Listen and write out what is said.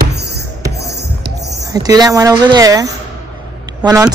I threw that one over there. One on